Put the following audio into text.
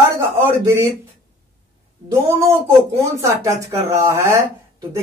वर्ग और वृत्त दोनों को कौन सा टच कर रहा है, तो।